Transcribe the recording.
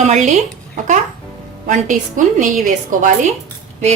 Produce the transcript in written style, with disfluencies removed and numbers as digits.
మళ్ళీ ఒక 1 tea spoon నెయ్యి వేసుకోవాలి.